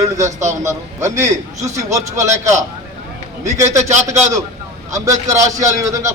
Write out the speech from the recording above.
చేస్తా ఉన్నారు. ఇవన్నీ చూసి ఓర్చుకోలేక మీకైతే చేత కాదు అంబేద్కర్ ఆశయాలు ఈ విధంగా.